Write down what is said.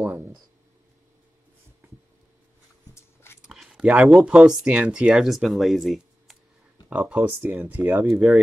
Yeah, I will post the NT. I've just been lazy. I'll post the NT. I'll be very